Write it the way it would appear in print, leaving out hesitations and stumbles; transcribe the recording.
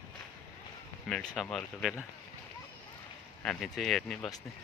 Mid समरको बेला। हामी चाहिँ हेर्ने बस्ने।